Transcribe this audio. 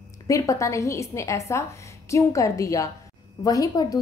फिर पता नहीं इसने ऐसा क्यों कर दिया। वहीं पर।